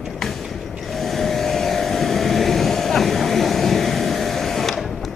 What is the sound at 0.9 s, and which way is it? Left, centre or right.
Vehicle, centre.